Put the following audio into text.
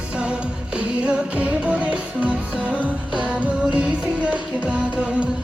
이렇게 보낼 수 없어. 아무리 생각해봐도.